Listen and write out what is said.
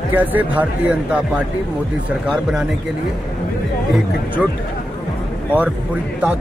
कैसे भारतीय जनता पार्टी मोदी सरकार बनाने के लिए एकजुट और पूरी ताकत।